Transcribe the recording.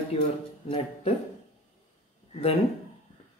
Your nut, then.